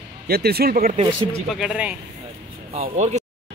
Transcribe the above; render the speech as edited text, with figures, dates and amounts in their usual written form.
ये त्रिशूल पकड़ते हुए शिव जी पकड़ रहे हैं। हाँ, और।